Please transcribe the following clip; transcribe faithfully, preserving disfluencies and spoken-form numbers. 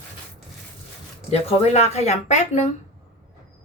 เดี๋ยวขอเวลาขยำแป๊บนึง